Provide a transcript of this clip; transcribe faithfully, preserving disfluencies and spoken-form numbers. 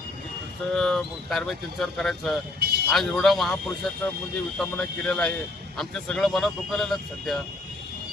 म्हणजे कसं कारवाई त्यांच्यावर करायचं? आज एवढा महापुरुषाचं म्हणजे विटंबना केलेलं आहे. आमच्या सगळं मनात दुखवलेलं आहे सध्या.